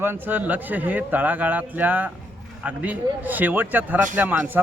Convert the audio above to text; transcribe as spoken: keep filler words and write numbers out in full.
साहेबांचं लक्ष हे तळागाळातल्या अगदी शेवटच्या थरातल्या माणसा.